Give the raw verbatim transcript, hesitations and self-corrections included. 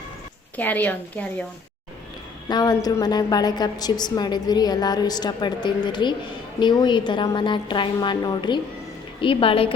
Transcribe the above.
Carry on, carry on. ನಾವಂತೂ ಮನ್ಯಾಗ ಬಾಳೆಕಾಯಿ ಚಿಪ್ಸ್ ಮಾಡಿದ್ವಿ ರೀ, ಎಲ್ಲರೂ ಇಷ್ಟಪಟ್ಟು ತಿಂದಿರಿ. ನೀವು ಈ ಥರ ಮನ್ಯಾಗ ಟ್ರೈ ಮಾಡಿ ನೋಡಿರಿ. ಈ ಬಾಳೆಕಾಯಿ.